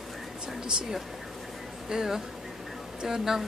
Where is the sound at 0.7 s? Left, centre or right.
Centre.